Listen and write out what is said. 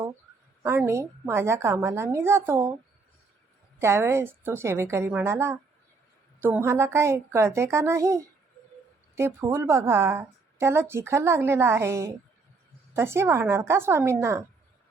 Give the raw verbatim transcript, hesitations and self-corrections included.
आणि माझ्या कामाला मी जातो. त्यावेळेस तो सेवेकरी म्हणाला, तुम्हाला काय कळते का नाही? ते फूल बघा, त्याला चिखल लागलेला आहे. तसे वाहणार का स्वामींना?